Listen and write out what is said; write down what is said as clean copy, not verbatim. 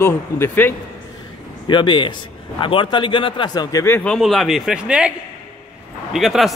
Com defeito e o ABS. Agora tá ligando a tração, quer ver? Vamos lá ver. Freshneg, liga a tração.